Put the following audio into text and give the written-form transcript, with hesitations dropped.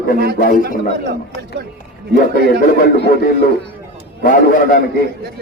నేను భావిస్తున్నాను. ఈ యొక్క ఎద్దుల బండి పోటీలు పాల్గొనడానికి.